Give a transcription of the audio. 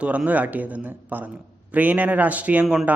തുറന്നുകാട്ടിയതെന്ന് പറഞ്ഞു. പ്രീണന രാഷ്ട്രീയം കൊണ്ടാണ്.